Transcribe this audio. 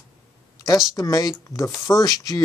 Estimate the first year.